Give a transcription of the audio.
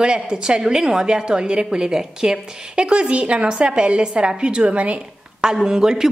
Cellule nuove a togliere quelle vecchie, e così la nostra pelle sarà più giovane a lungo, il più